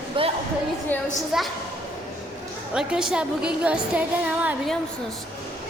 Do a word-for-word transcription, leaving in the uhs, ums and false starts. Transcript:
Böyle okula getiriyormuşuz ha. Arkadaşlar, bugün gösteride ne var biliyor musunuz?